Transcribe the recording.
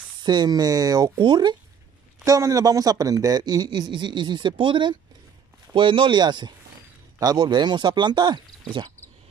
Se me ocurre. De todas maneras vamos a aprender. Y si se pudren, pues no le hace. Las volvemos a plantar. O sea.